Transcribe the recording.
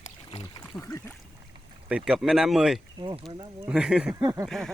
ติดกับแม่น้ำเมย โอ้แม่น้ำเมย.